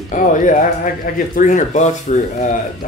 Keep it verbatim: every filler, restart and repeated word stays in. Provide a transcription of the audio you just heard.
Oh yeah, I, I, I give three hundred bucks for uh,